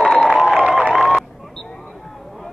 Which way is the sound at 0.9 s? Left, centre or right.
Centre.